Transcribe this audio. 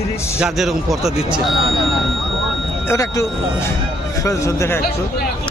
যার যেরকম পর্তা দিচ্ছে। ওটা একটু দেখা একটু।